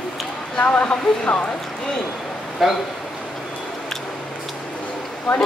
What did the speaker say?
Lâu rồi không biết hỏi. Ừ. Mỗi.